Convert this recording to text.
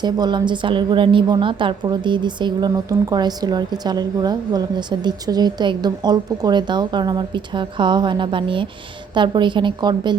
বললাম যে চালের গুঁড়া নিব না, তারপরও দিয়ে দিছে। এগুলো নতুন করাইছিল আর কি চালের গুঁড়া। বললাম যে আচ্ছা দিচ্ছ যেহেতু একদম অল্প করে দাও, কারণ আমার পিঠা খাওয়া হয় না বানিয়ে। তারপর এখানে কটবেল।